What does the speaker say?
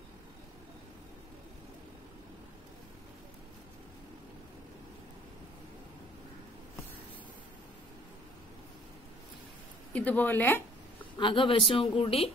ഇതുപോലെ അകവശവും കൂടി.